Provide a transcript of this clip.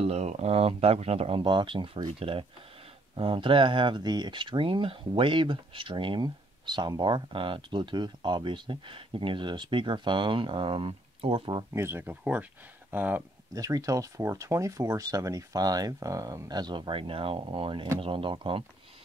Hello, back with another unboxing for you today. Today I have the Xtreme Wavestream soundbar. It's Bluetooth, obviously. You can use it as a speakerphone, or for music, of course. This retails for $24.75 as of right now on Amazon.com.